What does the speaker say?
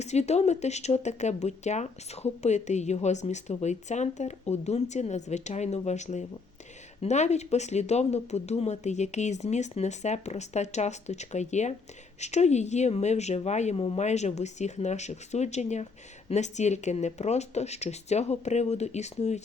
Усвідомити, що таке буття, схопити його змістовий центр у думці надзвичайно важливо. Навіть послідовно подумати, який зміст несе проста часточка є, що її ми вживаємо майже в усіх наших судженнях, настільки непросто, що з цього приводу існують.